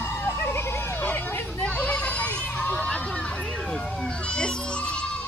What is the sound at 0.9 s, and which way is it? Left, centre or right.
Hubbub, left.